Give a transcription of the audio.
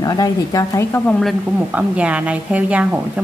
Ở đây thì cho thấy có vong linh của một ông già này theo gia hộ cho.